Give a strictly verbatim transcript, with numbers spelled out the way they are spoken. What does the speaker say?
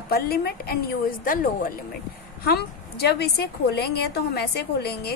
Upper limit and u is the lower limit. हम जब इसे खोलेंगे तो हम ऐसे खोलेंगे।